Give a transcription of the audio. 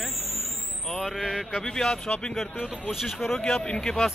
और कभी भी आप शॉपिंग करते हो तो कोशिश करो कि आप इनके पास।